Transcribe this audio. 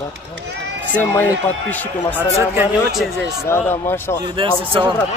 Всем моим подписчикам. Подсветка не очень здесь. Да, машалла. Передаем салам.